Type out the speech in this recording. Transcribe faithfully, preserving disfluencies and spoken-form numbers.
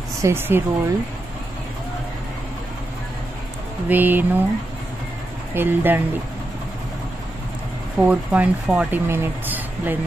Shashi role Venu Yeldandi, four point forty minutes length.